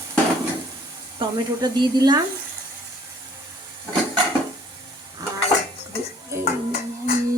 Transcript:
টমেটোটা দিয়ে দিলাম। আর।